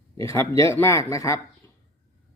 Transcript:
นี่ครับ เยอะมากนะครับ